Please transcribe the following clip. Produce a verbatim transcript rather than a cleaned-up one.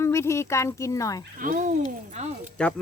วิธีการกินหน่อย เอา จับ